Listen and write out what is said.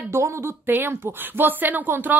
Dono do tempo. Você não controla.